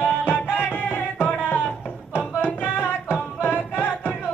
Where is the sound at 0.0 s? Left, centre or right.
Left.